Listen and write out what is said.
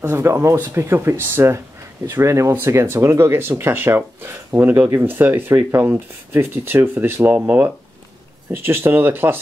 As I've got a mower to pick up, it's raining once again, so I'm going to go get some cash out. I'm going to go give him £33.52 for this lawnmower. It's just another classic.